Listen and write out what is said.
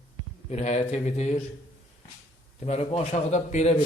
Bir həyət evidir. Deməli, bu aşağıda belə bir